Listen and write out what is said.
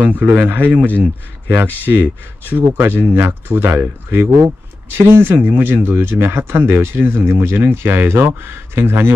글로밴 하이리무진 계약 시 출고까지는 약 2달, 그리고 7인승 리무진도 요즘에 핫한데요. 7인승 리무진은 기아에서 생산이